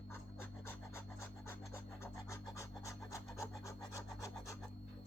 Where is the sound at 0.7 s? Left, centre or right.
Centre.